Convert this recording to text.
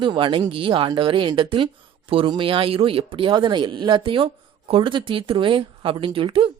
வணங்கி, ஆண்டவரே என்னிடத்தில் பொறுமையாயிரும், எப்படியாவது நான் எல்லாத்தையும் கொடுத்து தீர்த்துருவேன் அப்படின்னு சொல்லிட்டு.